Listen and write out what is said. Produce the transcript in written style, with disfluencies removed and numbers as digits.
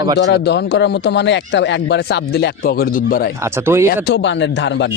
দহন করার মতো মানে একটা একবারে চাপ দিলে এক পোয়া করে দুধ বাড়ায়। আচ্ছা, তো এত বানের ধান।